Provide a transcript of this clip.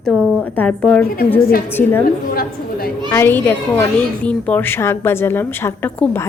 তো তারপর পুজো দেখছিলাম। আর এই দেখো অনেক দিন পর শাক বাজালাম, শাকটা খুব ভালো।